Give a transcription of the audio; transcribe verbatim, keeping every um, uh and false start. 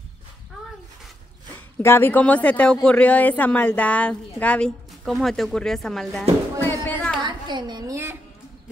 Gaby, ¿cómo se te ocurrió esa maldad? Gaby, ¿cómo se te ocurrió esa maldad? Pues pensar que me mié.